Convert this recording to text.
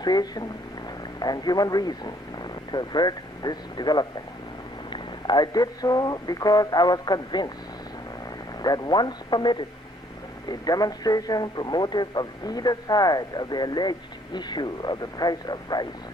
Persuasion and human reason to avert this development. I did so because I was convinced that once permitted, a demonstration promotive of either side of the alleged issue of the price of rice.